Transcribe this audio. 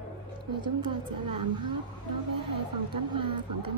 Và chúng ta sẽ làm hết đối với hai phần cánh hoa, phần cánh.